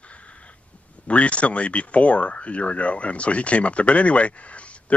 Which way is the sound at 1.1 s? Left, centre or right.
Left.